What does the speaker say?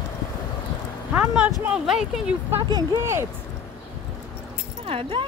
How much more late can you fucking get? God